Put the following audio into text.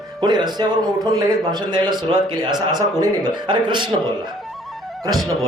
कोणी रस्त्यावरून उठून लगेच भाषण द्यायला सुरुवात केली, असा असा कोणी नाही बोलला. अरे कृष्ण बोलला, कृष्ण बोलला.